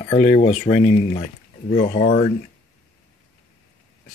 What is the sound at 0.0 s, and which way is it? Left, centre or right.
Speech, centre.